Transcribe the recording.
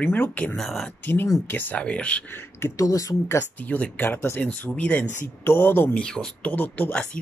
Primero que nada, tienen que saber que todo es un castillo de cartas en su vida en sí, todo, mijos, todo, todo, así.